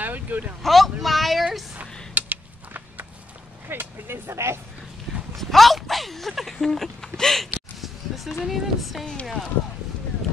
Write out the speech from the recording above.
I would go down. Hope Myers. Hey, Elizabeth. Hope! This isn't even staying up.